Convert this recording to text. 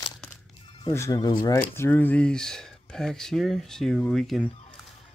We're just going to go right through these packs here, see what we can